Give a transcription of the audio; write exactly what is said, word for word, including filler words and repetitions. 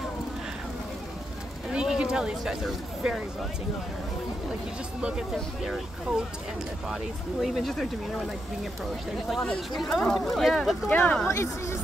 And you, you can tell these guys are very well taken care of. Like, you just look at their, their coat and their bodies. Well, even just their demeanor when like being approached, they're just like, oh, yeah, what's going yeah. on? Well, it's just.